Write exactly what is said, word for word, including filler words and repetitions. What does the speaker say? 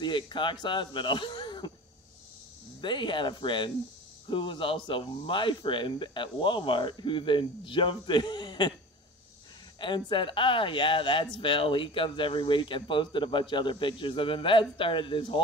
At Cox Hospital. They had a friend who was also my friend at Walmart who then jumped in and said, "Ah, oh, yeah, that's Phil. He comes every week," and posted a bunch of other pictures. And then that started this whole